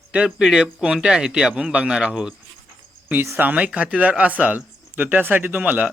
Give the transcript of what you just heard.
तर PDF कोणते आहे ते आपण बघणार आहोत. तुम्ही सामायिक खातेदार असाल तर त्यासाठी तुम्हाला.